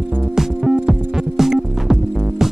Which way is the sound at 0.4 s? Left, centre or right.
Centre.